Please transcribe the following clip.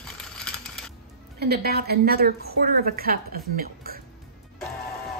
And about another quarter of a cup of milk.